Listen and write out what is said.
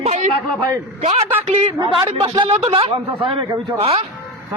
टाकला फाईन. का टाकली? मी गाडीत बसलेलो होतो ना. आमचा साहेब आहे का विचार? हा.